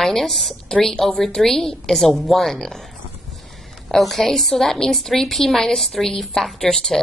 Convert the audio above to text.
Minus 3 over 3 is a 1. Okay, so that means 3p minus 3 factors to